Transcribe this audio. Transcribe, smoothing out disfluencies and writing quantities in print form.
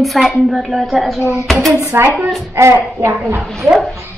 Zweiten wird, Leute. Also mit dem zweiten, ja genau, hier.